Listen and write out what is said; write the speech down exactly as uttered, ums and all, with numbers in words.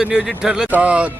नियोजित ठरलं. आता.